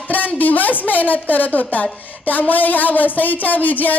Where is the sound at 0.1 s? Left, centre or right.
Left.